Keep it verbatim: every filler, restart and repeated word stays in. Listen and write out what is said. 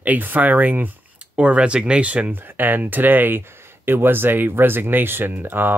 a firing or resignation, and today it was a resignation. Um,